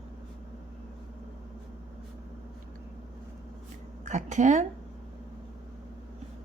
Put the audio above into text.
같은.